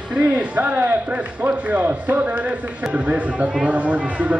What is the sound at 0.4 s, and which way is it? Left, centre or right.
A man's voice, right.